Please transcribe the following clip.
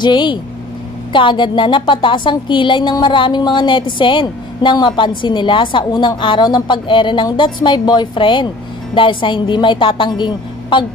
Kaagad na napataas ang kilay ng maraming mga netizen nang mapansin nila sa unang araw ng pag-ere ng That's My Boyfriend dahil sa hindi maitatangging.